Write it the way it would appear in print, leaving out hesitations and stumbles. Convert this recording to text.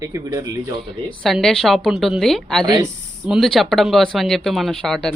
Video release అవుతుంది. Sunday shop ఉంటుంది. అది ముందు చెప్పడం కోసం అని చెప్పి మనం షార్ట్.